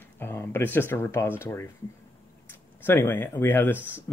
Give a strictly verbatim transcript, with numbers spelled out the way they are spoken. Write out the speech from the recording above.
Um, but it's just a repository. So anyway, we have this.